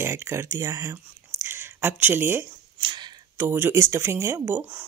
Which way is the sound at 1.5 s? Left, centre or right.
Right.